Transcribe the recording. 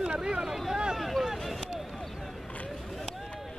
Arriba la weá, weón.